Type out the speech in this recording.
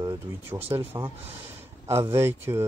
do it yourself, hein, avec